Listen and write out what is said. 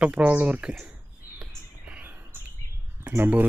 Problem இருக்குது. நம்ம ஒரு